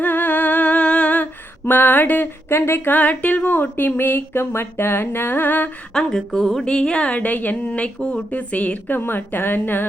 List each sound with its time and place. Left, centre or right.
0.0 s humming: left
1.6 s speech: left
2.5 s a woman's voice: left
2.9 s speech: left
5.9 s speech: centre
6.7 s a woman's voice: centre
7.2 s a woman's voice: left
8.9 s a woman's voice: left